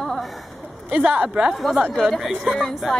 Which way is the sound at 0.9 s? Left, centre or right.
Right.